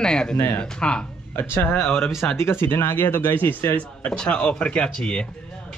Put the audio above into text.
नया दे देंगे। हाँ अच्छा है। और अभी शादी का सीजन आ गया है तो गाइस इससे अच्छा ऑफर क्या चाहिए।